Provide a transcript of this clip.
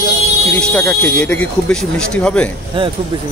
30 টাকা কেজি। এটা কি খুব বেশি মিষ্টি হবে? হ্যাঁ, খুব বেশি।